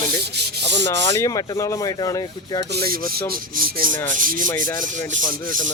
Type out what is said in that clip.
അപ്പോൾ നാളെയും മറ്റന്നാളുമായിട്ടാണ് കുറ്റ്യാട്ടുള്ള യുവത്വം പിന്നെ ഈ മൈതാനത്തിന് വേണ്ടി പന്ത് കിട്ടുന്നത്.